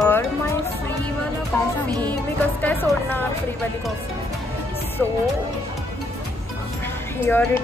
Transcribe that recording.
माय फ्रीवाला coffee, मी कसं काय सोडणार फ्रीवाली coffee? So here it.